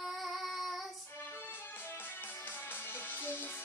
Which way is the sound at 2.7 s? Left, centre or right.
Left.